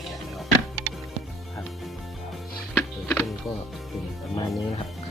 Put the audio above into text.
แกะแล้ว ครับ เปิดขึ้นก็เป็นประมาณนี้นะครับ